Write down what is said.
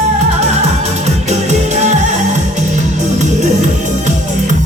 그대.